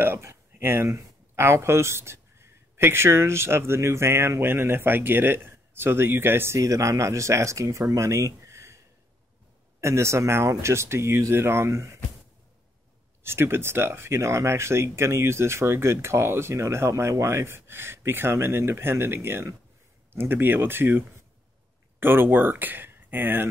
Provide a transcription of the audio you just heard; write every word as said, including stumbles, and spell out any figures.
Up. And I'll post pictures of the new van when and if I get it, so that you guys see that I'm not just asking for money in this amount just to use it on stupid stuff. You know, I'm actually gonna use this for a good cause, you know, to help my wife become an independent again, and to be able to go to work and